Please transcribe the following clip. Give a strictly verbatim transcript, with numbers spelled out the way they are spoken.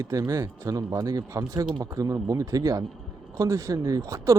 때문에 저는 만약에 밤새고 막 그러면 몸이 되게 안, 컨디션이 확 떨어.